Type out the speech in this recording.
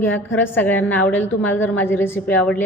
घ्या, खरंच सगळ्यांना आवडेल. तुम्हाला जर माझी रेसिपी आवडली.